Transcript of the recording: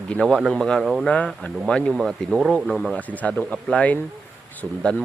Ginawa ng mga nauna, anuman yung mga tinuro ng mga asinsadong upline, sundan.